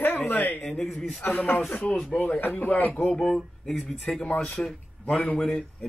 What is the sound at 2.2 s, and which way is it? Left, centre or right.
Speech, left.